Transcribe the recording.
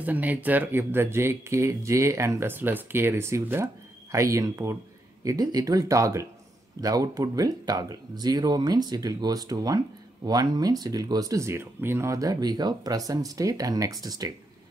The nature, if the J, K, J and as well as K receive the high input, it will toggle. The output will toggle. 0 means it will goes to 1, 1 means it will goes to 0. We know that we have present state and next state.